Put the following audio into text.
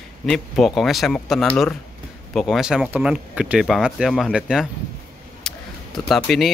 Ini bokongnya semok tenan lur. Bokongnya semok tenan, gede banget ya magnetnya. Tetapi ini